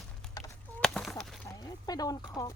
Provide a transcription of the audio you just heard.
สับไปไปโดนคอ